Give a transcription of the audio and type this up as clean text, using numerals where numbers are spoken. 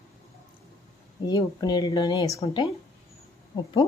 ఈ ఉప్పు నీళ్ళలోనే వేసుకుంటే ఉప్పు.